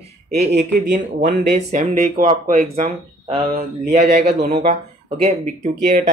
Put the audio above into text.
ये एक ही दिन, one day, same day को आपको एग्ज़ाम लिया जाएगा दोनों का। ओके, क्योंकि ये।